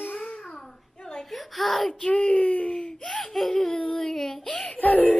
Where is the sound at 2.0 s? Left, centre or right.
Left.